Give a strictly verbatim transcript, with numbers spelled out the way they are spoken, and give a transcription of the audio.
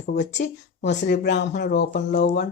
వచ్చి ముసలి బ్రాహ్మణ రూపంలో.